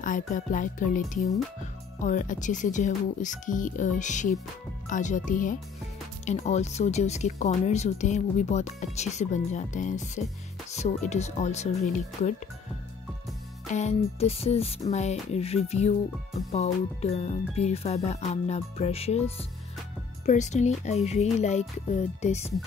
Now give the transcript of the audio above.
आई पे अप्लाई कर लेती हूँ और अच्छे से जो है वो उसकी शेप आ जाती है। एंड ऑल्सो जो उसके कॉर्नर्स होते हैं वो भी बहुत अच्छे से बन जाते हैं इससे। So it is also really good. And this is my review about Beautify by Amna brushes. Personally, I really like this.